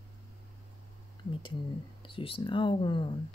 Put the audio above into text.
Mit den süßen Augen und.